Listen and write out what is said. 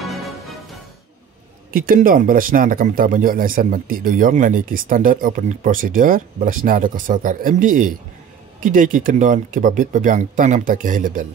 Ki kyndon ba la shna na ka bynta ban ïoh license ban tih dewïong lane ki Standard Operating Procedure ba la shna da ka sorkar MDA, ki dei ki kyndon kiba bit ba biang tang na ka bynta ki high level.